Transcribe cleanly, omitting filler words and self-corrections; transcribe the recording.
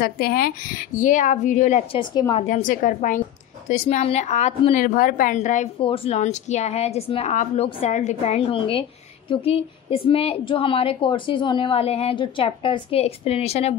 सकते हैं। ये आप वीडियो लेक्चर्स के माध्यम से कर पाएंगे। तो इसमें हमने आत्मनिर्भर pen drive course launch किया है, जिसमें आप लोग सेल्फ डिपेंड होंगे, क्योंकि इसमें जो हमारे कोर्सेज होने वाले हैं, जो चैप्टर्स के एक्सप्लेनेशन है।